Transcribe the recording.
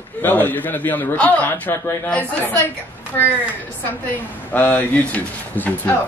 Bella, you're going to be on the rookie contract right now. Is this like for something? YouTube. It's YouTube. Oh.